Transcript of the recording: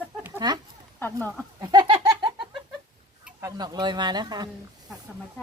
ฮะ ผักหนอก ผักหนอกลอยมาแล้วค่ะ ผักธรรมชาติ